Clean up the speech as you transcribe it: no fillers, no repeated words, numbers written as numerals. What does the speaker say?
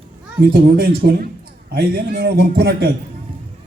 మీతో రోడ్డు వేయించుకొని 5 ఏళ్ళు మేము కొనుక్కున్నట్టే అది.